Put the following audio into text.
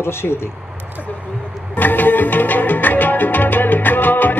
الرشيدي.